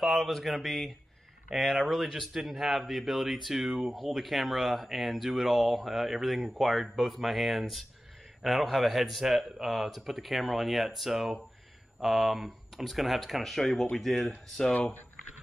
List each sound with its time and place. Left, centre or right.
0.0 s speech: centre
14.7 s speech: left